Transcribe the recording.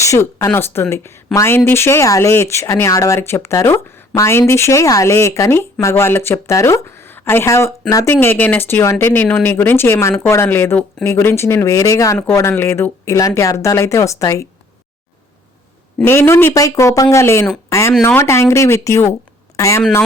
అని వస్తుంది. మాయిందిషే ఆలేచ్ అని ఆడవారికి చెప్తారు. మాయిందిషే ఆలేక్ అని మగవాళ్ళకి చెప్తారు. I have nothing against you అంటే నేను నీ గురించి ఏం అనుకోవడం లేదు, నీ గురించి నేను వేరేగా అనుకోవడం లేదు, ఇలాంటి అర్థాలు అయితే వస్తాయి. నేను నీపై కోపంగా లేను. I'm not angry with you. I'm not.